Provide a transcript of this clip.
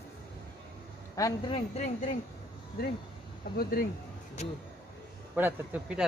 And drink, drink, drink, drink. Abu drink. ওটা তো পিঠা।